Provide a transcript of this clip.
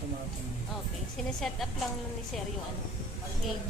Okay. Sineset up lang ni sir yung ano, gauge.